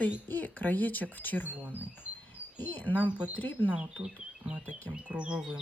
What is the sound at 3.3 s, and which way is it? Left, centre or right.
Speech, left.